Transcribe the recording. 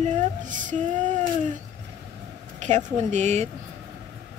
Love you so. Careful indeed.